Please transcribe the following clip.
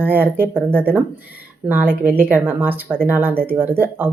தாயாருக்கு பிறந்த தினம் நாளைக்கு வெள்ளிக்கிழமை மார்ச் 14ஆம் தேதி வருது.